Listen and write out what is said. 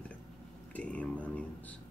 Damn onions.